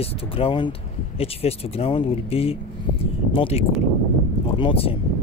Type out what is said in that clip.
To ground, H phase to ground will be not equal or not same.